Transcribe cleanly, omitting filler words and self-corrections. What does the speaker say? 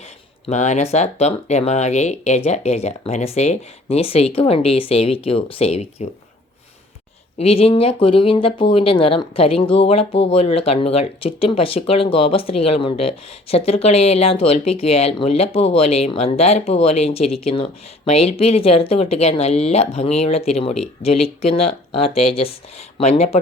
മാനസ ത്വം രമായൈ യജ യജ. മനസ്സേ, നീ ശ്രീക്ക് വേണ്ടി സേവിക്കൂ സേവിക്കൂ. വിരിഞ്ഞ കുരുവിന്തപ്പൂവിന്റെ നിറം, കരിങ്കൂവളപ്പൂ പോലുള്ള കണ്ണുകൾ, ചുറ്റും പശുക്കളും ഗോപസ്ത്രീകളുമുണ്ട്. ശത്രുക്കളെയെല്ലാം തോൽപ്പിക്കുകയാൽ മുല്ലപ്പൂ പോലെയും മന്ദാരപ്പൂ പോലെയും ചിരിക്കുന്നു. മയിൽപ്പീലി ചേർത്ത് കെട്ടുകയാൽ നല്ല ഭംഗിയുള്ള തിരുമുടി, ജ്വലിക്കുന്ന ആ തേജസ്, മഞ്ഞപ്പട്ട്.